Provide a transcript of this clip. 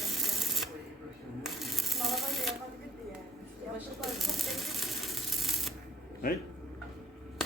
Bizim arabayla yapabilirdi yani. Yaptıkları çok belli. Ne?